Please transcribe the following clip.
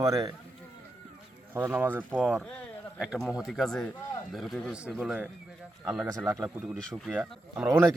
ফজর নামাজের পর একটা মহতি কাজে বেরোতে পেরেছি বলে আল্লাহর কাছে লাখ লাখ কোটি কোটি শুক্রিয়া। আমরা অনেক।